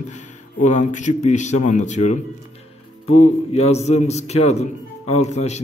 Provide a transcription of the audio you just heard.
olan küçük bir işlem anlatıyorum. Bu yazdığımız kağıdın altına şimdi